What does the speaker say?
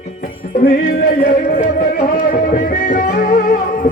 ಲೀಲೆಯಲ್ಲವರಾಳು ವಿಧಿಯೋ.